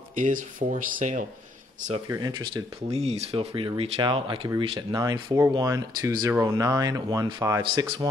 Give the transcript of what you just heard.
Is for sale. So if you're interested, please feel free to reach out. I can be reached at 941-209-1561.